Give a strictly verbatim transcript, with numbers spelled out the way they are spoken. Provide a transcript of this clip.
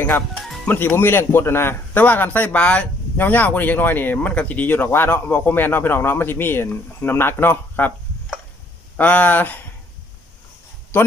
ครับ มันสิบ่มีแรงกดอะนะแต่ว่าการใส่บาร์ยาวๆกว่านี้จักหน่อยนี่มันก็สิดีอยู่ดอกว่าเนาะบ่คอมเมนต์เนาะพี่น้องเนาะมันสิมีน้ำหนักเนาะครับ อ่า ตัว